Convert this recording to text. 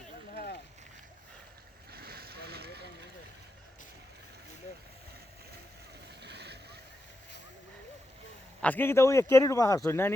আজকে কিতা ওই এক কেরি ডুবা হারছইন না?